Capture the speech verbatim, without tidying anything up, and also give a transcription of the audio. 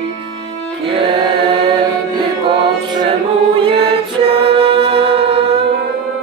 Kiedy potrzebuję Cię.